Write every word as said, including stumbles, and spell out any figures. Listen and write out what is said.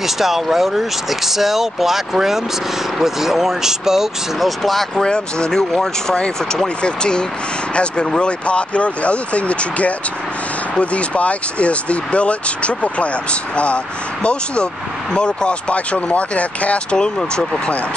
Style rotors, Excel black rims with the orange spokes, and those black rims and the new orange frame for twenty fifteen has been really popular. The other thing that you get with these bikes is the billet triple clamps. Uh, most of the motocross bikes on the market have cast aluminum triple clamps.